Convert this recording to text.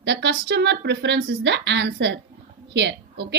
The customer preference is the answer here. Okay.